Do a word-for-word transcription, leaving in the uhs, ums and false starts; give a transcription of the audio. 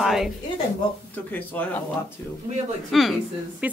Five. Ini tembok. It's okay, so I have a lot too. We have like two Mm. cases.